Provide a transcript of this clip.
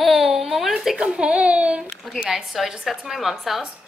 I want to take them home. Okay guys, so I just got to my mom's house.